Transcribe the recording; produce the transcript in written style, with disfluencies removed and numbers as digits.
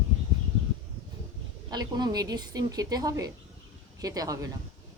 তাহলে কোনো মেডিসিন খেতে হবে? খেতে হবে না।